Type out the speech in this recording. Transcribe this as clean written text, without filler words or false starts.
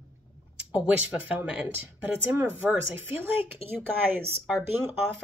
A wish fulfillment, but it's in reverse. I feel like you guys are being offered.